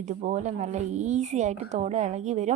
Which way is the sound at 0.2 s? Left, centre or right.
Right.